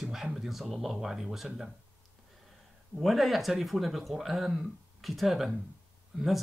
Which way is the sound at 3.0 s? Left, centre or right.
Centre.